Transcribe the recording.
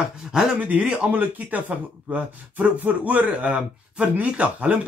Hulle moet hierdie Amalekiete vernietig. Hulle moet